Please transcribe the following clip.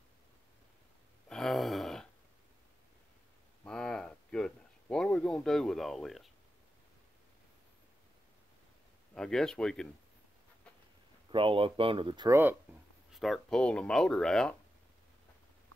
My goodness. What are we going to do with all this? I guess we can crawl up under the truck and start pulling the motor out.